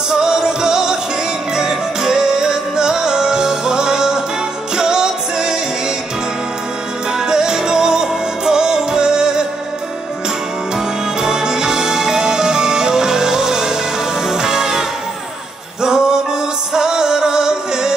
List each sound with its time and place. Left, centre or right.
0.1 s music: centre
7.2 s music: centre
11.1 s music: centre